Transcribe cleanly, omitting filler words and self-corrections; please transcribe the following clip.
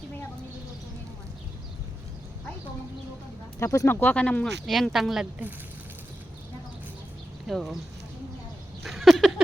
May habang niluluto niya yung ano. Ay, ikaw magluluto, di ba? Tapos magkuha ka ng mga, yung tanglad, te. Oo.